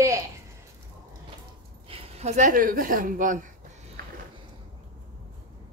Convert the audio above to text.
Yeah! Az erő velem van.